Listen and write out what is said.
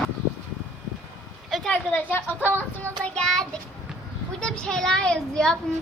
Evet arkadaşlar, otomatımıza geldik. Burada bir şeyler yazıyor. Bunu